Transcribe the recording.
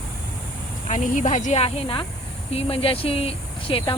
आणि ही भाजी आहे ना, ही म्हणजे अशी.